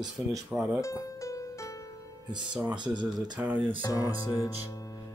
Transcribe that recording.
His finished product. His sausage is Italian sausage.